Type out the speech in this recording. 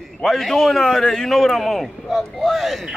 Why you doing all that? You know what I'm on. Bro, what?